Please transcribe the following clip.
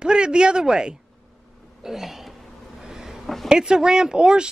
Put it the other way. It's a ramp or